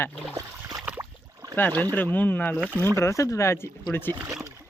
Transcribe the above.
Sir 2.5 3 4 வருஷம் 3.5 வருஷத்துக்கு ஆச்சு பிடிச்சி.